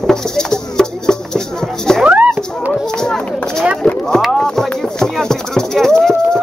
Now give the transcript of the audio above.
Аплодисменты, друзья!